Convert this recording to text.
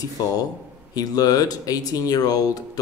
He lured 18-year-old.